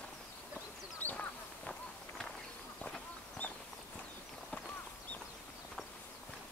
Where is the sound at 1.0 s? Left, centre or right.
Left.